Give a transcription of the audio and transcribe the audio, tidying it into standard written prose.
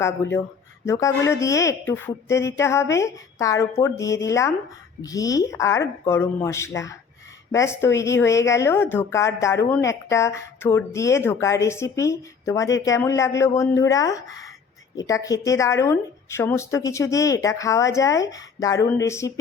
ধোকাগুলো দিয়ে একটু ফুটতে দিতে হবে। তার উপর দিয়ে দিলাম ঘি আর গরম মশলা। ব্যাস, তৈরি হয়ে গেল ধোকার দারুণ একটা থোড় দিয়ে ধোকার রেসিপি। তোমাদের কেমন লাগলো বন্ধুরা? এটা খেতে দারুণ, সমস্ত কিছু দিয়ে এটা খাওয়া যায়, দারুণ রেসিপি।